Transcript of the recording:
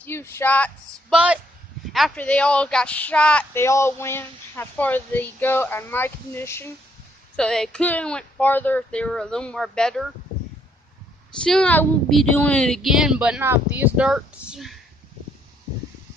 Few shots, but after they all got shot, they all went as far as they go at my condition. So they could have went farther if they were a little more better. Soon I will be doing it again, but not these darts.